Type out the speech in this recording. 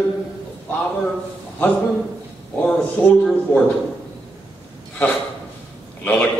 A father, a husband, or a soldier of fortune? Another.